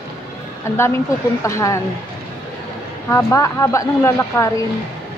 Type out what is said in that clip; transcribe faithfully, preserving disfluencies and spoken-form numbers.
Ang daming pupuntahan. Haba, haba ng lalakarin.